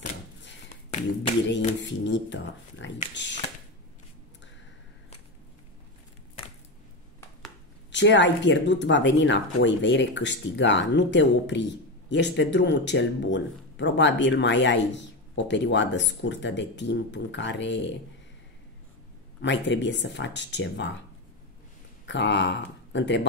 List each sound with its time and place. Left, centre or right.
1.8 s speech: left
7.9 s speech: left
19.4 s speech: left
22.0 s speech: left